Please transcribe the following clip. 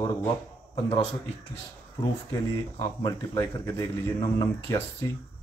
वर्ग हुआ 1521। प्रूफ के लिए आप मल्टीप्लाई करके देख लीजिए, 9 9 81।